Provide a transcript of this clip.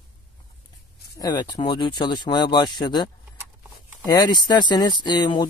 Evet, modül çalışmaya başladı. Eğer isterseniz modül